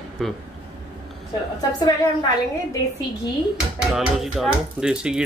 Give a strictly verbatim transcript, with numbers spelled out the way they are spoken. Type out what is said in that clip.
हम्म। चलो, सबसे पहले हम डालेंगे देसी घी, पहला डालो जी नुस्खा। डालो, देसी घी।